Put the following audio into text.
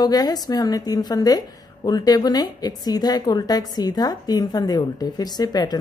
हो गया है। इसमें हमने 3 फंदे उल्टे बुने, एक सीधा एक उल्टा एक सीधा, 3 फंदे उल्टे। फिर से पैटर्न।